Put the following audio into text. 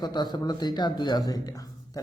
কত আছে বলো তো? এইটা, আর দুই আছে এইটা। তাহলে।